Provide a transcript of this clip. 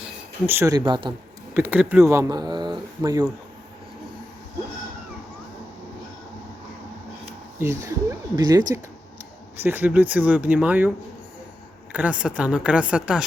Ну все, ребята, підкріплю вам мою и билетик. Всех люблю, целую, обнимаю. Красота, ну красота.